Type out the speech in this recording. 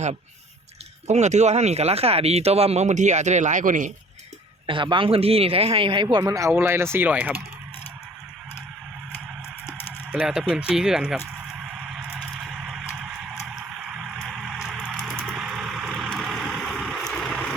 ครับ ผมก็ถือว่าทางนี้ก็ราคาดีแต่ว่าบางพื้นที่อาจจะได้หลายกว่านี้ นะครับ บางพื้นที่นี่ไถไฮ่ไถพรวนมันเอาไร่ละ400ครับ ก็แล้วแต่พื้นที่คือกันครับ